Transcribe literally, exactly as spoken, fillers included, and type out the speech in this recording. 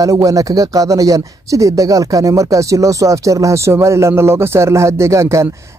Weyna kaga qaadanayaan sidii dagaalkani markaasi loo soo afjar lahaa, Somalilandna looga saari lahaa deegaankan.